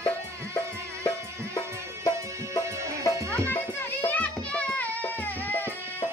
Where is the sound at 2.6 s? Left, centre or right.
Right.